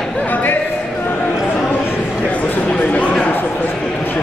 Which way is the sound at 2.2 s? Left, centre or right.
Left.